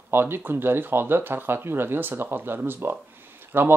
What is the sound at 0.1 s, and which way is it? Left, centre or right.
Speech, right.